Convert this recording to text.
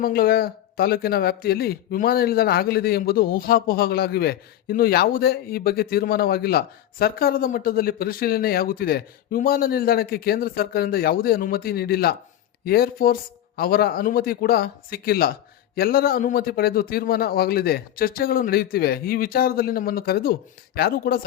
ತಾಲೂಕಿನ ವ್ಯಾಪ್ತಿಯಲ್ಲಿ ವಿಮಾನ ನಿಲ್ದಾಣ ಆಗಲಿದೆ ಎಂಬುದು ಊಹಾಪೋಹಗಳಾಗಿವೆ. ಇನ್ನು ಯಾವುದೇ ಈ ಬಗ್ಗೆ ತೀರ್ಮಾನವಾಗಿಲ್ಲ. ಸರ್ಕಾರದ ಮಟ್ಟದಲ್ಲಿ ಪರಿಶೀಲನೆಯಾಗುತ್ತಿದೆ. ವಿಮಾನ ನಿಲ್ದಾಣಕ್ಕೆ ಕೇಂದ್ರ ಸರ್ಕಾರದಿಂದ ಯಾವುದೇ ಅನುಮತಿ ನೀಡಿಲ್ಲ. ಏರ್ಫೋರ್ಸ್ ಅವರ ಅನುಮತಿ ಕೂಡ ಸಿಕ್ಕಿಲ್ಲ. ಎಲ್ಲರ ಅನುಮತಿ ಪಡೆದು ತೀರ್ಮಾನವಾಗಲಿದೆ. ಚರ್ಚೆಗಳು ನಡೆಯುತ್ತಿವೆ. ಈ ವಿಚಾರದಲ್ಲಿ ನಮ್ಮನ್ನು ಕರೆದು ಯಾರೂ ಕೂಡ.